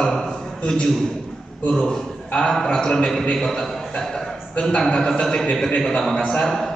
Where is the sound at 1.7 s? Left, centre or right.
Centre.